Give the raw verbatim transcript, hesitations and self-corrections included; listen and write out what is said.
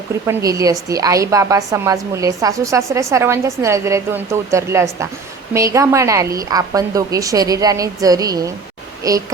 नोकरी पण गेली असती. आई, बाबा, समाज, मुले, सासू सासरे सर्वांच्याच नजरेतून तो उतरला असता. मेघा म्हणाली, आपण दोघे शरीराने जरी एका.